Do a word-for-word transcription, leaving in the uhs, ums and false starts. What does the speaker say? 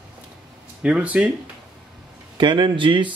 You will see Canon G.